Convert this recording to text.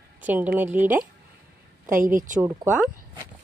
ചെണ്ടുമല്ലിയുടെ തൈ വെച്ച് കൊടുക്കുക.